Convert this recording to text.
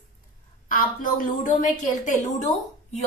आप लोग लूडो में खेलते, लूडो।